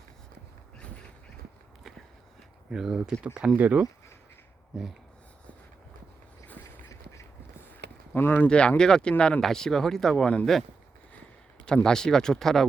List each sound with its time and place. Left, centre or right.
2.6 s speech: centre
3.5 s speech: right
8.1 s speech: left
8.4 s speech: centre
11.6 s speech: centre